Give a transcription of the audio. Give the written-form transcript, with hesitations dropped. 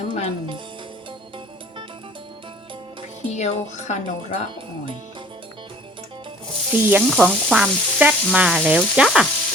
น้ำมัน Pure canola oil เสียงของความแซ่บมาแล้วจ้า